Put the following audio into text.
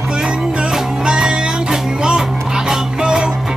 Thing that a man can want. I got more.